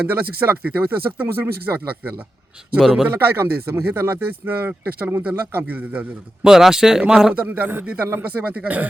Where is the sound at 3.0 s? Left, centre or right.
Right.